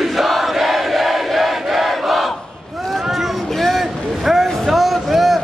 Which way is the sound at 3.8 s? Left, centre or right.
Centre.